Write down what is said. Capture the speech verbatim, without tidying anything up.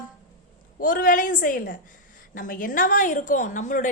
ஒரு வேலையும் செய்யலை. நம்ம என்னவா இருக்கோம், நம்மளோட.